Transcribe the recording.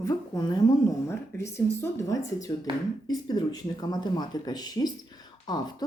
Виконуємо номер 821 із підручника Математика 6, автор.